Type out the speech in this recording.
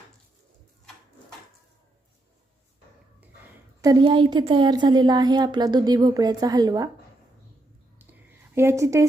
तर या इथे तयार झालेला आहे आपला दुधी भोपळ्याचा हलवा. याची टेस्ट.